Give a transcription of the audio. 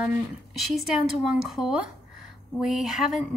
She's down to one claw. We haven't